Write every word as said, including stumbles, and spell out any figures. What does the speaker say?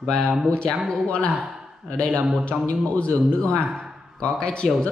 Và mô tráng gỗ gõ lào. Đây là một trong những mẫu giường nữ hoàng có cái chiều rất.